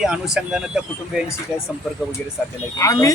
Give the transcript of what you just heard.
अनुषंगानं त्या कुटुंबियांशी काही संपर्क वगैरे साधलेला आहे का? आम्ही.